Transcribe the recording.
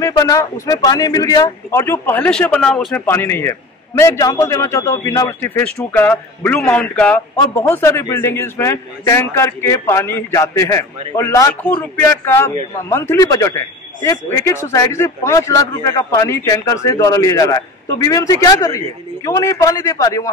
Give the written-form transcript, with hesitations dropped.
में बना उसमें पानी मिल गया और जो पहले से बना उसमें पानी नहीं है। मैं एग्जांपल देना चाहता हूँ बिना फेज 2 का, ब्लू माउंट का और बहुत सारे बिल्डिंग इसमें टैंकर के पानी जाते हैं और लाखों रुपया का मंथली बजट है। एक एक सोसाइटी से 5 लाख रुपए का पानी टैंकर से द्वारा लिया जा रहा है। तो बीबीएमसी क्या कर रही है, क्यों नहीं पानी दे पा रही है?